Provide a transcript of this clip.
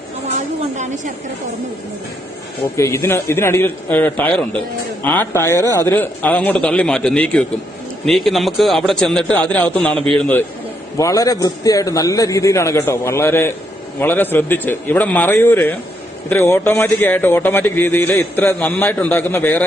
ആ വാൽവ് കൊണ്ടാണ് ശർക്കര തുറന്നു വിടുന്നത്. ഓക്കെ, ഇതിനടിയിൽ ടയറുണ്ട്. ആ ടയർ അതങ്ങോട്ട് തള്ളി മാറ്റും, നീക്കി വെക്കും. നീക്കി നമുക്ക് അവിടെ ചെന്നിട്ട് അതിനകത്തുനിന്നാണ് വീഴുന്നത്. വളരെ വൃത്തിയായിട്ട് നല്ല രീതിയിലാണ് കേട്ടോ, വളരെ വളരെ ശ്രദ്ധിച്ച്. ഇവിടെ മറയൂര് ഇത്ര ഓട്ടോമാറ്റിക് രീതിയിൽ ഇത്ര നന്നായിട്ടുണ്ടാക്കുന്ന വേറെ.